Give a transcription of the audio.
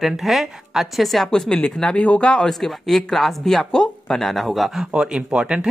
है, अच्छे से आपको इसमें लिखना भी होगा और इसके बाद ये क्रॉस भी आपको बनाना होगा और इंपॉर्टेंट।